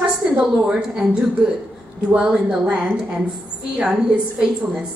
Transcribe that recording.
Trust in the Lord and do good. Dwell in the land and feed on his faithfulness.